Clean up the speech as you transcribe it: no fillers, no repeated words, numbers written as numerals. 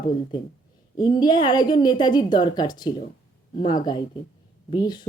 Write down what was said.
বলতেন। ইন্ডিয়ায় আর একজন নেতাজির দরকার ছিল, মা গাইতেন। বীর।